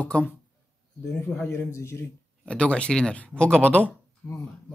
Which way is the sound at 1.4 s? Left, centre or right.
Left.